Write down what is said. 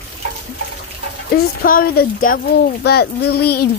This is probably the devil that Lily and